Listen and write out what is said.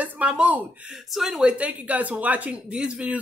It's my mood. So anyway, thank you guys for watching. These videos.